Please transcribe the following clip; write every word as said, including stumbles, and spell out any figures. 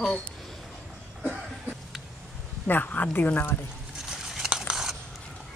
হোক। না, আর দিও না আমারে।